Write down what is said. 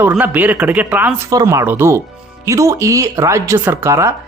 ಅವ್ರನ್ನ ಬೇರೆ ಕಡೆಗೆ ಟ್ರಾನ್ಸ್ಫರ್ ಮಾಡೋದು. ಇದು ಈ ರಾಜ್ಯ ಸರ್ಕಾರ.